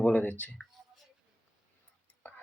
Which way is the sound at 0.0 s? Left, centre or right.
Left.